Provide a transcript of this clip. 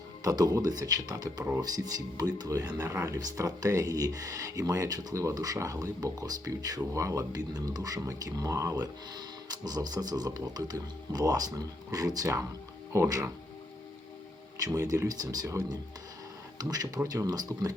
Та доводиться читати про всі ці битви генералів, стратегії, і моя чутлива душа глибоко співчувала бідним душам, які мали за все це заплатити власним життям. Отже, чому я ділюсь цим сьогодні? Тому що протягом наступних